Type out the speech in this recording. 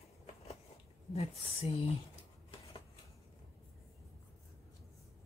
Let's see.